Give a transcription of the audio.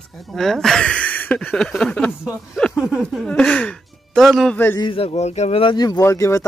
É? Todo mundo feliz agora, quer ver nós de ir embora, que vai estar.